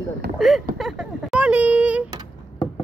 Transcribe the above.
Molly.